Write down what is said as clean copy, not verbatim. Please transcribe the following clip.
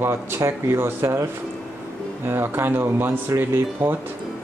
About check yourself, a kind of monthly report.